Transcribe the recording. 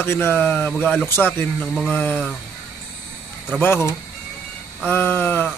Akin na mag-aalok sa akin ng mga trabaho.